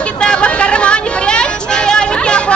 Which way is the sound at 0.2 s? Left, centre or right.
Centre.